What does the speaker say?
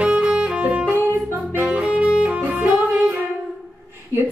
The beat is pumping, it's moving you. You.